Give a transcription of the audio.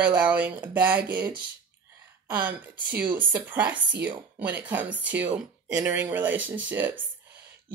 Allowing baggage to suppress you when it comes to entering relationships.